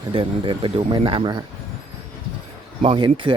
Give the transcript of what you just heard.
เดินเดินไปดูแม่น้ำนะฮะ มองเห็นเขื่อน